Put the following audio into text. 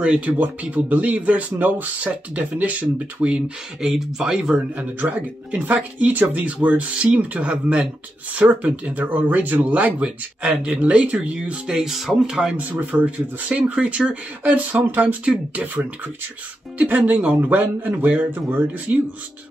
To what people believe, there's no set definition between a wyvern and a dragon. In fact, each of these words seem to have meant serpent in their original language, and in later use they sometimes refer to the same creature and sometimes to different creatures, depending on when and where the word is used.